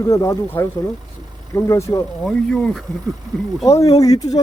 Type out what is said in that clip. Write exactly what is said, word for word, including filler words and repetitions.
그냥 놔두고 가요, 저는? 영주 아저씨가. 아니죠. 아니, 여기 입주자.